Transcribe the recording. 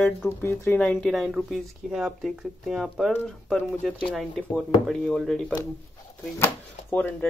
Rupees, 399 rupees की है, आप देख सकते हैं यहाँ पर। पर मुझे 394 में पड़ी है ऑलरेडी, पर 400।